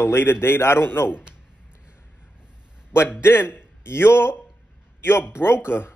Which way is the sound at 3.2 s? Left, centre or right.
Left.